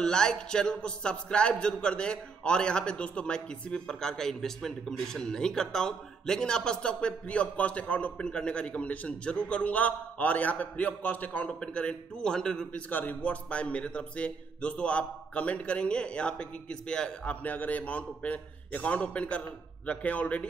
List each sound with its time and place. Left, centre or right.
0.0 s a man's voice: centre